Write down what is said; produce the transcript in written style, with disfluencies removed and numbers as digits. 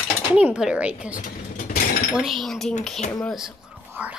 I can't even put it right because one-handing camera is a little hard.